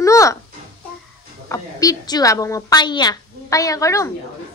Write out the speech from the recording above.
No पिट्छु अब म। पाइया पाइया गरौँ।